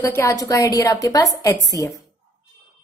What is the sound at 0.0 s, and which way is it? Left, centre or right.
A woman's voice, left.